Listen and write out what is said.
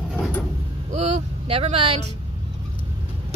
Ooh, never mind.